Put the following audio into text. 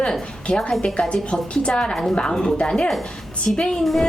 계약할 때까지 버티자라는 마음보다는 집에 있는